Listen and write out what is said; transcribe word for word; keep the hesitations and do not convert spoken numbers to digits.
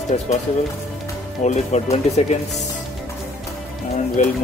As possible. Hold it for twenty seconds and we'll